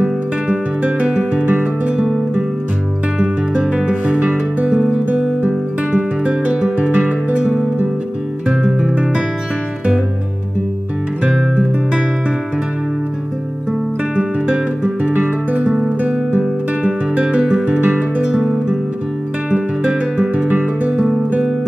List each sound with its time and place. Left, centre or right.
0.0 s music: right
3.7 s music: right
5.4 s music: right
8.5 s music: centre
14.1 s music: right
15.6 s guitar: centre
16.0 s music: right
19.5 s music: right